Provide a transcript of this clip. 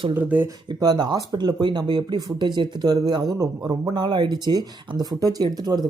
சொல்கிறது, இப்போ அந்த ஹாஸ்பிட்டலில் போய் நம்ம எப்படி ஃபுட்டேஜ் எடுத்துகிட்டு வருது, அதுவும் ரொம்ப ரொம்ப நாள் ஆயிடுச்சு. அந்த ஃபுட்டேஜ் எடுத்துகிட்டு வரது.